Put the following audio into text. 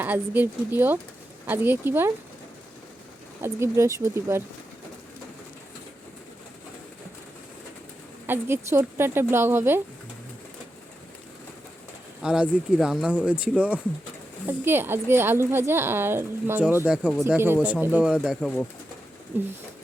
আজকের ভিডিও, আজকে কি বার? আজকে বৃহস্পতিবার। আজকে ছোট্ট একটা ব্লগ হবে। আর আজকে কি রান্না হয়েছিল? আজকে আলু ভাজা আর মাংস। চলো দেখাবো, দেখাবো সন্ধ্যাবেলা দেখাবো।